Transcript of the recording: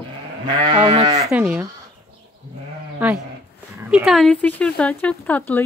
Almak istemiyor. Ay. Bir tanesi şurada çok tatlı.